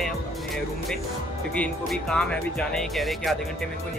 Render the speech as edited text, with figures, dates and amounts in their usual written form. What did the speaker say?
अपने रूम पे, क्योंकि इनको भी काम है, अभी जाने ही कह रहे हैं कि आधे घंटे में इनको।